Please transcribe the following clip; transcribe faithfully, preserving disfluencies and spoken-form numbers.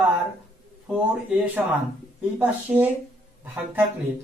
four A সমান এই পাশে ভাগ থাকলে।